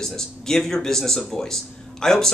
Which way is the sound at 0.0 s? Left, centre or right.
Centre.